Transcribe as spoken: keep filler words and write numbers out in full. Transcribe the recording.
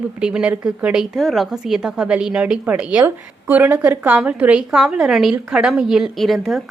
பிரிவினருக்கு கிடைத்த ரகசிய தகவலின் அடிப்படையில் குருநகர் காவல்துறை காவலரணில் கடமையில் இருந்த.